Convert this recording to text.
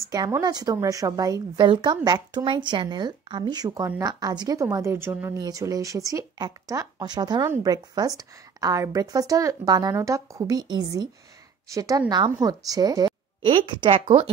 কেমন আছো তোমরা সবাই? Welcome back to my channel. আমি সুকন্যা। আজকে তোমাদের জন্য নিয়ে চলে এসেছি একটা অসাধারণ ব্রেকফাস্ট। আর ব্রেকফাস্টটা বানানোটা খুবই ইজি। সেটার নাম হচ্ছে এগ ট্যাকো।